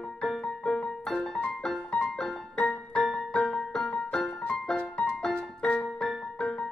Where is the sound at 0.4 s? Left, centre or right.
Centre.